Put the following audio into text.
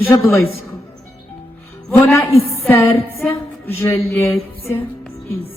Вже близько. Вона із серця вже лється пісня.